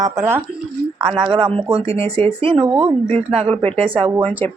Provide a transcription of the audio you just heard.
కాపరా, ఆ నగలు అమ్ముకొని తినేసేసి నువ్వు గిల్ట్ నగలు పెట్టేశావు అని చెప్పి.